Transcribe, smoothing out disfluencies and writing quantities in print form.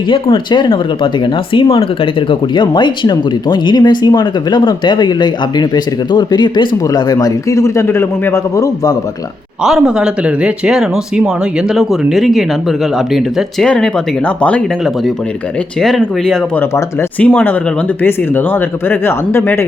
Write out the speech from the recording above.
இயக்குனர் சேரன் அவர்கள் பார்த்தீங்கன்னா சீமானுக்கு கிடைத்திருக்கக்கூடிய மைக் சின்னம் குறித்தும் இனிமே சீமானுக்கு விளம்பரம் தேவையில்லை அப்படின்னு பேசியிருக்கிறது ஒரு பெரிய பேசும் பொருளாகவே மாறி இருக்கு. இது குறித்து அந்த வீடியோல முழுமையாக பார்க்க போறோம், வாங்க பார்க்கலாம். ஆரம்ப காலத்திலிருந்தே சேரனும் சீமானும் எந்த அளவுக்கு ஒரு நெருங்கிய நண்பர்கள் அப்படின்றத சேரனே பார்த்தீங்கன்னா பல இடங்களை பதிவு பண்ணியிருக்காரு. சேரனுக்கு வெளியாக போற படத்துல சீமான் அவர்கள் வந்து பேசியிருந்ததும் அதற்கு பிறகு அந்த மேடை.